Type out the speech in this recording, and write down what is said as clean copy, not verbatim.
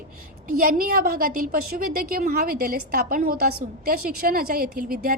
यांनी या भागातील पशुवैद्यकीय महाविद्यालय स्थापन होत असून त्या शिक्षणाच्या येथील विद्यार्थी.